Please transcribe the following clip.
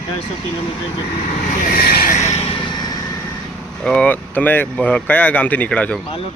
1800 kilometre જેટલું દૂર છે અને પદયાત્રા. તમે કયા ગામથી નીકળ્યા છો? બાલોટ.